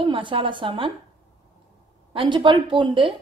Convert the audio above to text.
மசாலா சாமான், 5 பல் பூண்டு.